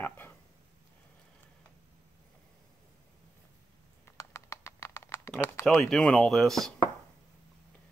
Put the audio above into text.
I have to tell you, doing all this,